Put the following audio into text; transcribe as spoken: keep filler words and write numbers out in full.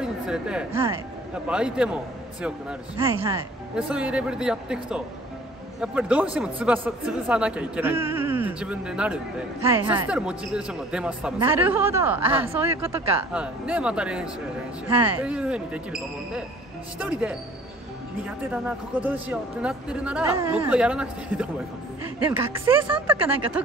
につれて、はい、やっぱ相手も強くなるし、はいはい、でそういうレベルでやっていくとやっぱりどうしても潰さ、潰さなきゃいけないって自分でなるんで、はいはい、そしたらモチベーションが出ます、多分。なるほど、あ、はい、そういうことか。はい、でまた練習練習、はい、というふうにできると思うんで、一人で苦手だな、ここどうしようってなってるなら、うんうん、僕はやらなくていいと思います。でも学生さんとかなんか特